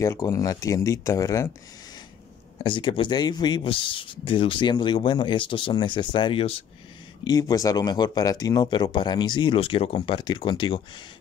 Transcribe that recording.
Con la tiendita, ¿verdad? Así que pues de ahí fui pues deduciendo, digo, bueno, estos son necesarios y pues a lo mejor para ti no, pero para mí sí, los quiero compartir contigo.